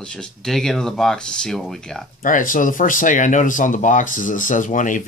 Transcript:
Let's just dig into the box to see what we got. Alright, so the first thing I notice on the box is it says 1AV.